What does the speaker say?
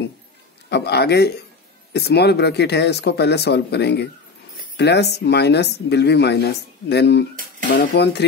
अब आगे small bracket है, इसको पहले सॉल्व करेंगे। Plus minus will be minus, then 1/3।